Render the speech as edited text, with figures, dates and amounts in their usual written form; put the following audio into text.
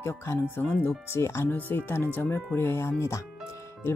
합격 가능성은 높지 않을 수 있다는 점을 고려해야 합니다.